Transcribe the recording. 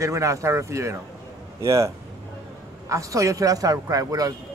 Then we not sorry for you, you know. Yeah. I saw you should have sorry cry with us.